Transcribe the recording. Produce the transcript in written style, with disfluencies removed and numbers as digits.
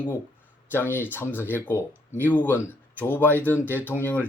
국장이 참석했고 미국은 조 바이든 대통령을